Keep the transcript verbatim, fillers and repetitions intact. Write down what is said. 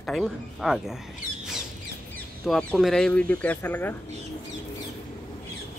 Time आ गया है। तो आपको मेरा ये वीडियो कैसा लगा?